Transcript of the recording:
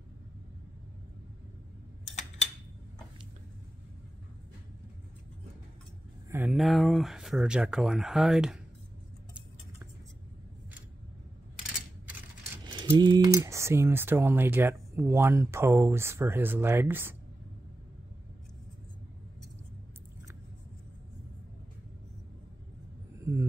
And now for Jekyll and Hyde. He seems to only get one pose for his legs.